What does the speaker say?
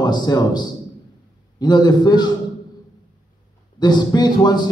Ourselves. You know, the flesh, the spirit wants.